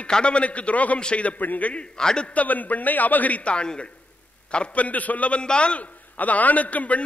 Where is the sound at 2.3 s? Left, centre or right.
Left.